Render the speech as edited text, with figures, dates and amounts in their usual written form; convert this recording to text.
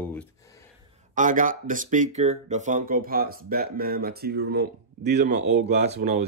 I got the speaker, the Funko Pops, Batman, my TV remote. These are my old glasses when I was